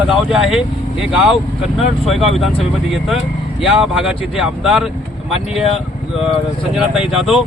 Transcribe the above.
गाव जे आहे हे गाव कन्नड सोयगाव विधानसभेमध्ये येतं. या भागाचे जे आमदार माननीय संजनाताई जाधव.